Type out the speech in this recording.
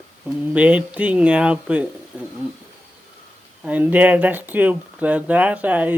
Betting app. അതിന്റെ ഇടയ്ക്ക് പ്രധാന.